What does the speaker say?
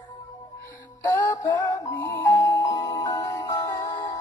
About me.